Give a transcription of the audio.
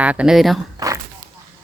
ากันเลยเนาะ